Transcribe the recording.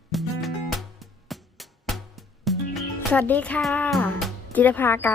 สวัสดีค่ะ จิรภา